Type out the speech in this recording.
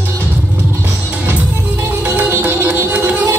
(no speech)